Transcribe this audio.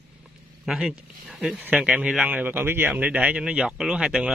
Nó sơn kèm hy lăng này bà con biết gì không, để cho nó giọt cái lúa 2 tuần lên.